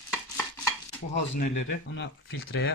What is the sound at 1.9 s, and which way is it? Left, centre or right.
Speech, left.